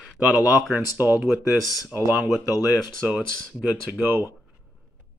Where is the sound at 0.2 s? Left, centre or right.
Centre.